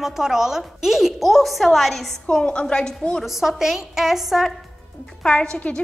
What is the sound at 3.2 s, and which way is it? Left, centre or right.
Speech, centre.